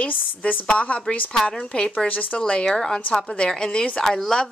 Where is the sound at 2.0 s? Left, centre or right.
Left.